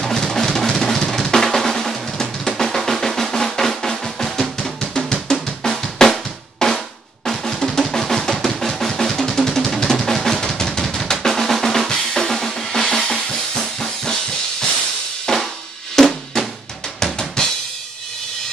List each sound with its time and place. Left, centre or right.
0.3 s drum: centre
11.9 s drum kit: centre
15.3 s drum: centre
17.0 s drum kit: centre